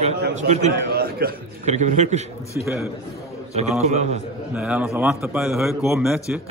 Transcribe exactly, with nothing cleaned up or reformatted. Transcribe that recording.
Spurning, hvenær kemur Haukur? Ég, Það er ekkert komið á það. Nei, það er náttúrulega vantar bæði Hauk og Magic.